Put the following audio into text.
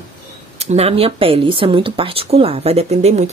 Na minha pele, isso é muito particular, vai depender muito.